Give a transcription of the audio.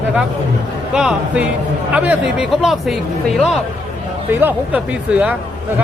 นะครับ ก็สี่เอาไม่ใช่4 ปีครบรอบสี่รอบ สี่รอบผมเกิดปีเสือนะครับ